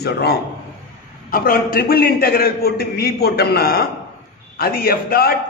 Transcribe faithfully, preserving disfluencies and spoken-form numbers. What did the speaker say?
சொல்கிறோம். அப்புறம் triple integral போட்டு வி போட்டோம்னா அது எஃப் டாட்.